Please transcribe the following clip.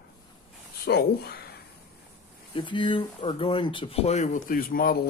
So, if you are going to play with these model